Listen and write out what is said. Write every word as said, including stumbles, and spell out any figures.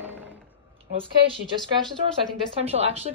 Okay, she just scratched the door, so I think this time she'll actually